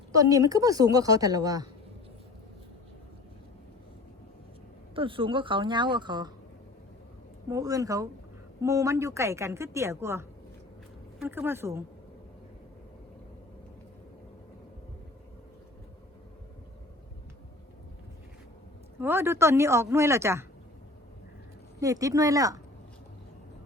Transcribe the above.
ต้นนี้มันคือมาสูงกว่าเขาแต่ละว่า ต้นสูงกว่าเขายาวกว่าเขา หมู่อื่นเขาหมู่มันอยู่ไกลกันคือเตี้ยกว่า มันคือมาสูง โอ้ดูต้นนี้ออกหน่วยแล้วจ้ะ นี่ติดหน่วยแล้ว